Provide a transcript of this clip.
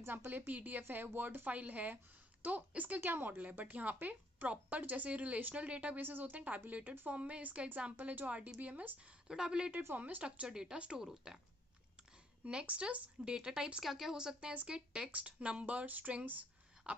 Example ये PDF है, word file है, तो इसका क्या मॉडल है। बट यहाँ पे प्रॉपर जैसे रिलेशनल डेटाबेसेस होते हैं टैबुलेटेड फॉर्म में, इसका एग्जाम्पल है जो RDBMS, तो टैबुलेटेड फॉर्म में structure data store होता है। Next is data types क्या क्या हो सकते हैं इसके, text, number, strings. आप